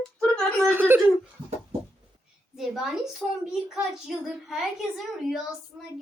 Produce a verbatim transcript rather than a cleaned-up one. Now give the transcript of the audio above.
Bunu ben mi öldürdüm? Zebani son birkaç yıldır herkesin rüyasına.